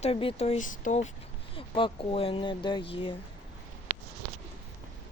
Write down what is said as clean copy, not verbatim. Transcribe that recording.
Тобі той стовп покоя не дає?